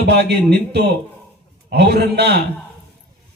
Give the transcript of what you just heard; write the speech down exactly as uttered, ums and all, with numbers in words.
ಬಾಗಿ ನಿಂತು ಅವರನ್ನ.